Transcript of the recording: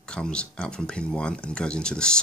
comes out from pin 1 and goes into the